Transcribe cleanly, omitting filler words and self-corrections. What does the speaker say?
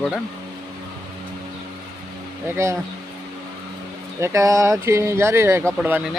પડે ને. એક એક આછી જારી રહે કપડવાની ને.